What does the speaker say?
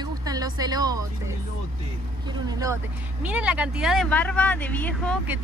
Me gustan los elotes. Quiero un elote. Quiero un elote. Miren la cantidad de barba de viejo que